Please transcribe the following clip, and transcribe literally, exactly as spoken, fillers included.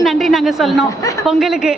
நன்றி நாங்கள் சொல்லணும் பொங்கலுக்கு.